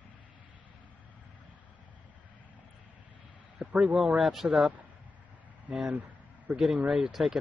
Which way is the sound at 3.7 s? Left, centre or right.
Right.